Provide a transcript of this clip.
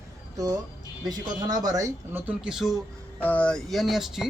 তো বেশি কথা না বাড়াই, নতুন কিছু ইয়ে নিয়ে আসছি।